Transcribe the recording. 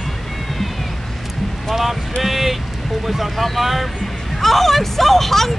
Full arm straight, almost on top arm. Oh, I'm so hungry.